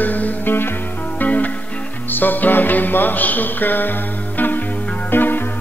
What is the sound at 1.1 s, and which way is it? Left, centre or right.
Music, left.